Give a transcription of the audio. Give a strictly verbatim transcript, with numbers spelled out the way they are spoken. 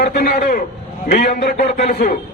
పడుతున్నాడు మీ అందరికి కూడా తెలుసు.